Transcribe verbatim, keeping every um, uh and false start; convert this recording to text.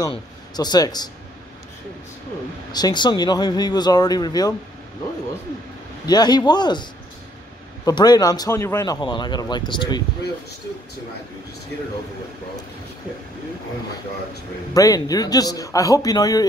So six. Shang Tsung. Shang Tsung, you know who he was already revealed? No, he wasn't. Yeah, he was. But Brayden, I'm telling you right now. Hold on, I gotta like this tweet. Real, just do it tonight, dude. Just get it over with, bro. Yeah, dude. Oh my God, Brayden. Brayden, you're just. I hope you know you're.